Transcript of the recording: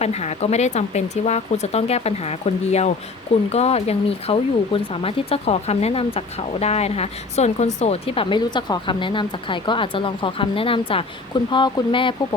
ปัญหาก็ไม่ได้จำเป็นที่ว่าคุณจะต้องแก้ปัญหาคนเดียว คุณก็ยังมีเขาอยู่คุณสามารถที่จะขอคำแนะนำจากเขาได้นะคะ ส่วนคนโสดที่แบบไม่รู้จะขอคำแนะนำจากใครก็อาจจะลองขอคำแนะนำจากคุณพ่อคุณแม่ผู้ปก